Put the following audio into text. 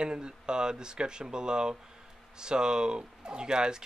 In the description below, so you guys